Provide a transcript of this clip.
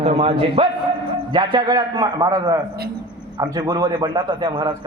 माझे बस ज्याच्या गळ्यात महाराज आमचे गुरुवारे बंडाता त्या महाराज.